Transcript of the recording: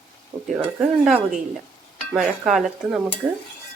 കുട്ടികൾക്ക് ഉണ്ടാവുകയില്ല. മഴക്കാലത്ത് നമുക്ക്.